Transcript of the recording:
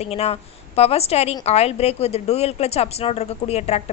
பார்த்தீங்கன்னா power steering, oil brake with dual clutch ஆப்ஷனோடு இருக்கக்கூடிய tractor.